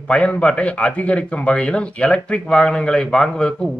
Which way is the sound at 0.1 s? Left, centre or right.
Centre.